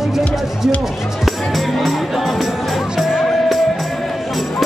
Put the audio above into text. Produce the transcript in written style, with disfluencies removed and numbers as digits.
Ségrégation.